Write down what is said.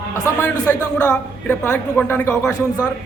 అసామాన్యుడు సైతం కూడా ఇక్కడ ప్రాజెక్టు కొనడానికి అవకాశం ఉంది సార్.